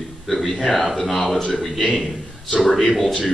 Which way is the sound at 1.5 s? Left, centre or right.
Centre.